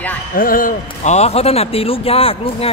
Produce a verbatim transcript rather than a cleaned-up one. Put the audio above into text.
เออเอออ๋อเขาถนัดตีลูกยากลูกง่าย